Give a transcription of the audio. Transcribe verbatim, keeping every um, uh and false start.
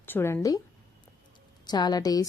చూడండి, చాలా టేస్ట్.